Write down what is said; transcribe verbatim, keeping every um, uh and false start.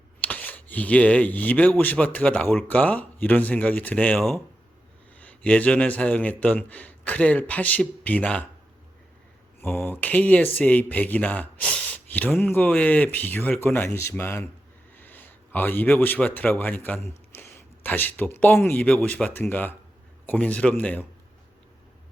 이게 이백오십 와트가 나올까? 이런 생각이 드네요. 예전에 사용했던 크렐 팔십 비나 뭐 케이에스에이 백이나 이런 거에 비교할 건 아니지만, 아, 이백오십 와트라고 하니까 다시 또 뻥 이백오십 와트인가 고민스럽네요.